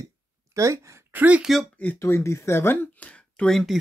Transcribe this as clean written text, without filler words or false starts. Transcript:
Okay, 3 cube is 27. 27.